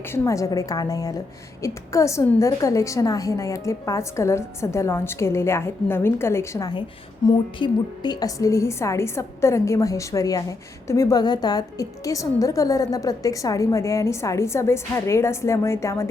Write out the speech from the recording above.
Collection माझ्याकडे का नाही आलं? इतकं सुंदर कलेक्शन आहे ना. यातले 5 कलर सध्या लॉन्च केलेले आहेत. नवीन कलेक्शन आहे. मोठी बुट्टी असलेली ही साडी सप्तरंगी महेश्वरी आहे. तुम्ही बघत आहात, इतके सुंदर कलर आहेत ना प्रत्येक साडीमध्ये आणि साडीचा बेस हा रेड असल्यामुळे त्यामध्ये.